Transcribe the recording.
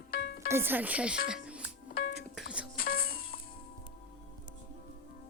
Evet arkadaşlar. Çok kötü oldu.